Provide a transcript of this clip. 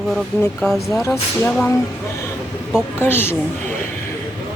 Виробника. Зараз я вам покажу.